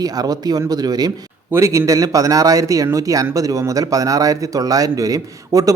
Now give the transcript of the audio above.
69 രൂപ വരെയും ഒരു കിൻഡലിന് 16,850 രൂപ മുതൽ 16,900 രൂപ വരെയും.